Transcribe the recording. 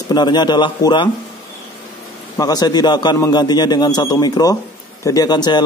Sebenarnya adalah kurang, maka saya tidak akan menggantinya dengan 1 mikro. Jadi akan saya